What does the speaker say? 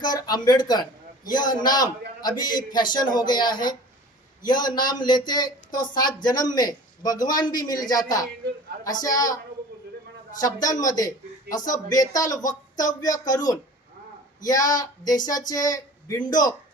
आंबेडकर यह नाम अभी फैशन हो गया है. यह नाम लेते तो सात जन्म में भगवान भी मिल जाता, अशा शब्दांमध्ये असं बेताल वक्तव्य करून या देशाचे बिंडोक.